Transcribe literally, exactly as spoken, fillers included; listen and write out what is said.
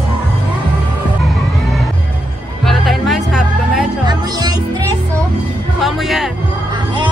Agora tá indo mais rápido, né, John? A mulher estressou. Qual mulher?